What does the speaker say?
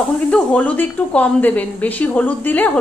তখন কিন্তু হলুদ একটু কম দেবেন, বেশি হলুদ দিলে।